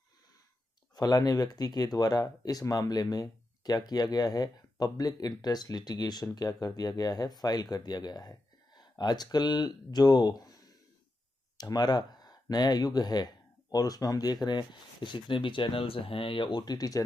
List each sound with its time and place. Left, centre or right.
0.9 s speech: left